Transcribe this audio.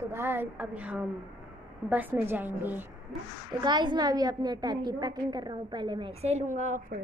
तो गाइस अभी हम बस में जाएंगे। तो गाइस मैं अभी अपने टैब की पैकिंग कर रहा हूँ, पहले मैं इसे लूँगा फिर।